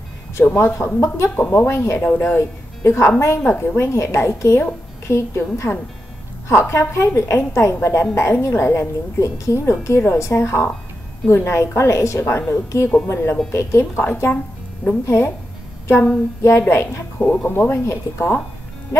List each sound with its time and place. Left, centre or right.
0.4 s speech: left
2.0 s speech: left
16.4 s speech: left
17.2 s speech: left